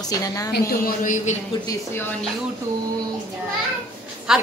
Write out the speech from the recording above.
Kusina namin. And tomorrow you will put this on YouTube.